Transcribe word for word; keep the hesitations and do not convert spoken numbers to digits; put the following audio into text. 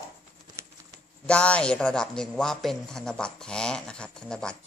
ได้ระดับหนึ่งว่าเป็นธนบัตรแท้นะครับ ธนบัตร